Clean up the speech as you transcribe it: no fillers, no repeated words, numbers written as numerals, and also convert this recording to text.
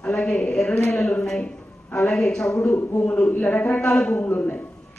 అలాగే ఎర్ర నేలలు ఉన్నాయి, అలాగే చవుడు భూములు, ఇలా రకరకాల భూములు ఉన్నాయి.